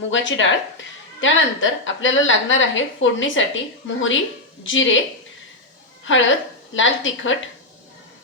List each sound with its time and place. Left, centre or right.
0.1 s a woman's voice: left
6.1 s a woman's voice: left